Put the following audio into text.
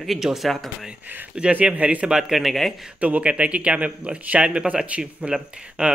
कि जोसिया कहाँ है। तो जैसे ही हम हैरी से बात करने गए तो वो कहता है कि क्या मैं शायद मेरे पास अच्छी मतलब।